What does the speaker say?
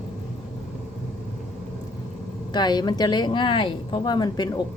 ไก่มันจะเละง่าย เพราะว่ามันเป็นอก